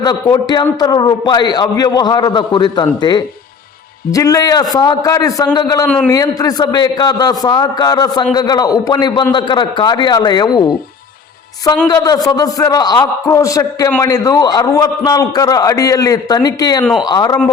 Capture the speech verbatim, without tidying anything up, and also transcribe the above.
ಕೋಟ್ಯಾಂತರ ರೂಪಾಯಿ ಅವ್ಯವಹಾರದ ಕುರಿತಂತೆ ಜಿಲ್ಲೆಯ ಸಹಕಾರಿ ಸಂಘಗಳನ್ನು ನಿಯಂತ್ರಿಸಬೇಕಾದ ಸಹಕಾರ ಸಂಘಗಳ ಉಪನಿಬಂಧಕರ ಕಾರ್ಯಾಲಯವು ಸಂಘದ ಸದಸ್ಯರ ಆಕ್ರೋಶಕ್ಕೆ ಮಣಿದು ಅರವತ್ನಾಲ್ಕರ ಅಡಿಯಲ್ಲಿ ತನಿಖೆಯನ್ನು ಆರಂಭ.